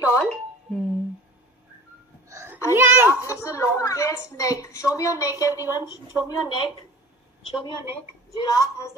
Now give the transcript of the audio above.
Tall. And giraffe has the longest neck. Show me your neck, everyone. Show me your neck. Show me your neck. Giraffe has